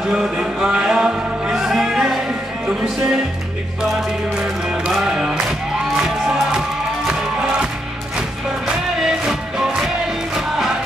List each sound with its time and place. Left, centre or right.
0.0 s music: centre
4.4 s music: centre
8.6 s music: centre